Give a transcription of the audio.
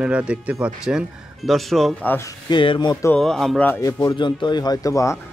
আপনারা দেখতে পাচ্ছেন। দর্শক, আজকের মতো আমরা এ পর্যন্তই হয়তোবা।